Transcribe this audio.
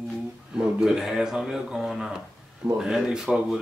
Could have had something else going on. And they fuck with.